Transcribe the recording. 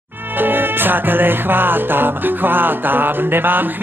Přátelé, chvátám, chvátám, nemám.